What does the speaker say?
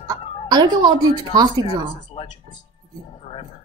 I don't know what these plastics are. As legends forever.